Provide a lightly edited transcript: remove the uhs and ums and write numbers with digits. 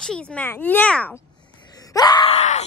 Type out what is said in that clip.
Cheese Man now. Ah!